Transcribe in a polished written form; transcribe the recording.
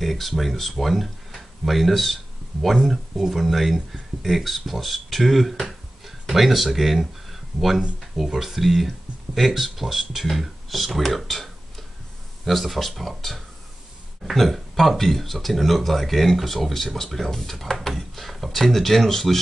X minus 1 minus 1 over 9 x plus 2 minus again 1 over 3 x plus 2 squared. There's the first part. Now, part B, so I've taken a note of that again because obviously it must be relevant to part B. Obtain the general solution.